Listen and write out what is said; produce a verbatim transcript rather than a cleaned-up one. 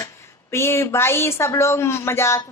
फिर भाई सब लोग मजाक।